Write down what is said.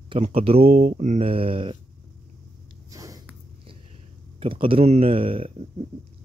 كنقدروا.